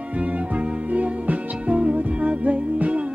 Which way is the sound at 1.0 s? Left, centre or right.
Right.